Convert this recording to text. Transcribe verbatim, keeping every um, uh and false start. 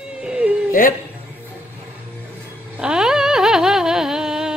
Yep. Ah.